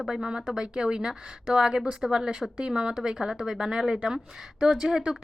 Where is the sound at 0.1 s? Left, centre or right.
Centre.